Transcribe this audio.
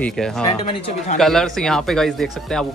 ठीक है, हाँ। टेंट में नीचे बिछाने। कलर्स यहाँ पे गाइस देख सकते हैं आप।